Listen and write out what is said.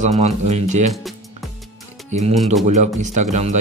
Zaman önce Mundo Globe Instagram'da.